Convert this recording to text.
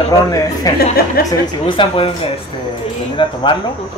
Ron, si gustan pueden venir a tomarlo.